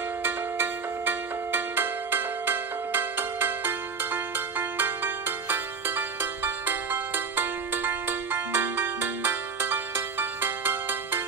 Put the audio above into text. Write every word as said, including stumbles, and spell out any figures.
(no speech)